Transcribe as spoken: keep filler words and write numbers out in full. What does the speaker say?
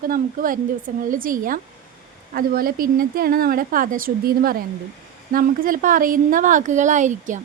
നമുക്ക് വരും ദിവസങ്ങളിൽ ചെയ്യാം. അതുപോലെ പിന്നത്തെയാണ് നമ്മുടെ പദശുദ്ധി എന്ന് പറയുന്നത്. നമുക്ക് ചിലപ്പോൾ അറിയുന്ന വാക്കുകളായിരിക്കാം.